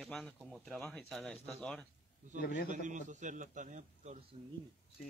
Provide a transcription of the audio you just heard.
Hermana, como trabaja y sale a estas horas. Nosotros venimos a hacer la tarea porque ahora es en línea. Sí.